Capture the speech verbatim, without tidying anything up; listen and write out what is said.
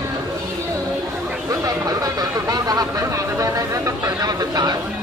Chúng ta thử đối tượng từ con ra không chỗ nào thì bên đây nó tốn tiền cho mình sợ.